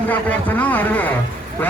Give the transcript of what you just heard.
కోరుతున్నాం. అడుగు.